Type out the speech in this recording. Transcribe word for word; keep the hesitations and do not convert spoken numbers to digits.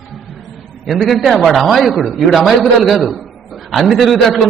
ఎందుకంటే వాడు అమాయకుడు, ఈవిడ అమాయకురాలు కాదు. అన్ని తెలివితేటలు.